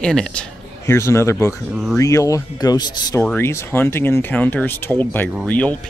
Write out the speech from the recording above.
in it. Here's another book, Real Ghost Stories, Haunting Encounters Told by Real